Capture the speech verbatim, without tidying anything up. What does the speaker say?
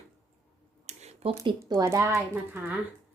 พกติดตัวได้นะคะ